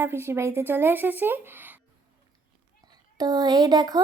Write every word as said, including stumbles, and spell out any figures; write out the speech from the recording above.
পিসির বাড়িতে চলে এসেছি। তো এই দেখো।